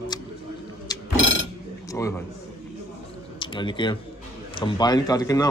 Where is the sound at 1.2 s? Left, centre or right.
Left.